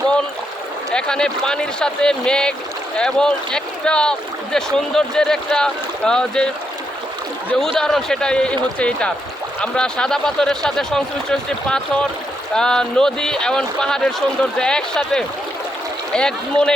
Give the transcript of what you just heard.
এবং এখানে পানির সাথে মেঘ এবং একটা যে সৌন্দর্যের একটা যে যে উদাহরণ সেটা এই হচ্ছে এটা। আমরা সাদা পাথরের সাথে সংশ্লিষ্ট হচ্ছে পাথর, নদী এবং পাহাড়ের সৌন্দর্য একসাথে এক মনে।